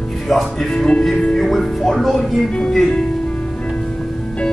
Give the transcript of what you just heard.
If you will follow him today.